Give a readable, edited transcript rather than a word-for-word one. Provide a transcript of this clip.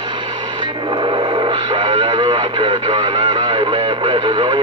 Solid as a rock, 29. All right, man, blessings on you.